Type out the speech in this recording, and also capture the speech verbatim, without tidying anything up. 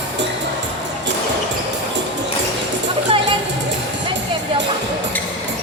เขาเคยเล่นเล่นเกมเดียวสามลูก